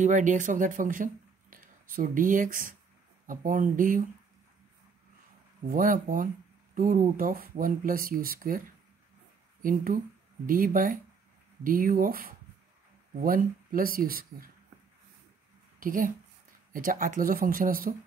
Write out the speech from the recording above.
By dx of that function. So dx upon du, 1 upon 2 root of 1 plus u square into d by du of 1 plus u square. ठीक आहे. याच्या आतला जो function असतो.